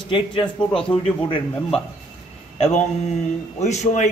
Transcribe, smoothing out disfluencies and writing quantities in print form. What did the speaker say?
State transport authority বোর্ডের member এবং ওই সময়।